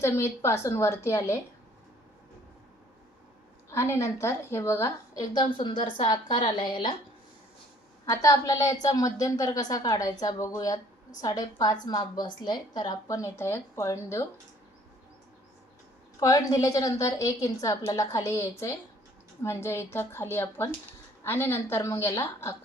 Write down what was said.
मी इथपासून वरती आले आणि नंतर हे बघा, एकदम सुंदरसा आकार आला याला. आता आपल्याला याचा मध्यंतर कसा काढायचा बघूयात. 5.5 माप बसले, तर आपण इथं एक पॉईंट देऊ. पॉईंट दिल्याच्या नंतर 1 इंच आपल्याला खाली यायचं आहे, म्हणजे इथं खाली आपण आणि नंतर मग याला.